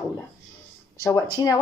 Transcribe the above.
أولى. شوقتينا.